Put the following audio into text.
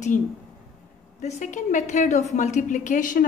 The second method of multiplication